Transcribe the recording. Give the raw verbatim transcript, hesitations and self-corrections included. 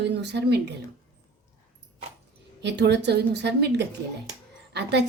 चवीनुसार मीठ घालू. हे थोडं चवीनुसार मीठ घातलेलं आहे. आता.